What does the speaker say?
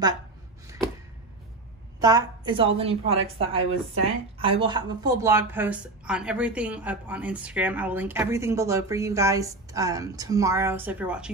But that is all the new products that I was sent. I will have a full blog post on everything up on Instagram. I will link everything below for you guys tomorrow. So if you're watching